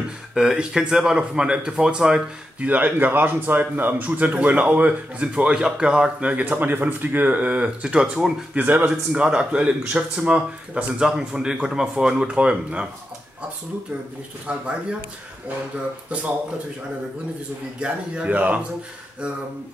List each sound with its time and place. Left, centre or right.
0.3 s speech: centre
8.6 s a man's voice: right
9.1 s speech: centre
14.5 s speech: centre
17.7 s speech: centre